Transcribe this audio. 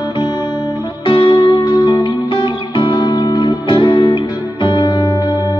(no speech)